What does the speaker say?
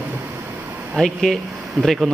Hay que reconocer.